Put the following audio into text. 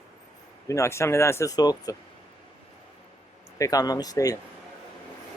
Dün akşam nedense soğuktu. Pek anlamış değilim.